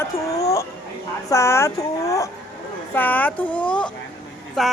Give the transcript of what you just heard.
ธุ สาธุ สาธุ